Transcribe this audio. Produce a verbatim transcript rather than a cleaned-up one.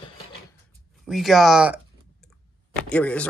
We got, here it is.